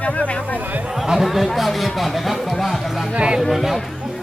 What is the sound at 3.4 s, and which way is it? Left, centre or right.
Speech, centre.